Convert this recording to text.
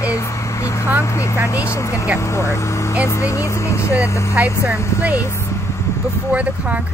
Is the concrete foundation is going to get poured. And so they need to make sure that the pipes are in place before the concrete.